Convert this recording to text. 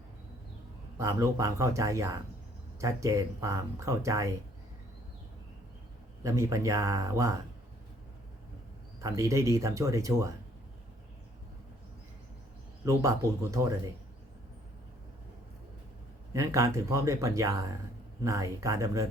ความรู้ความเข้าใจอย่างชัดเจนความเข้าใจ และมีปัญญาว่า ทำดีได้ดีทำชั่วได้ชั่ว รู้บาปบุญคุณโทษอะไร งั้นการถึงพร้อมด้วยปัญญาในการดำเนิน